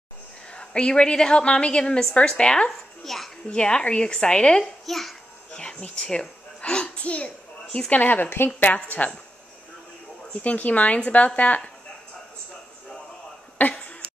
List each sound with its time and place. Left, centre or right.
0.5 s a woman's voice: left
4.8 s a child's voice: centre
5.5 s a sound: centre
7.9 s speech: left
8.7 s speech: left
10.3 s a woman's voice: left
13.6 s speech: left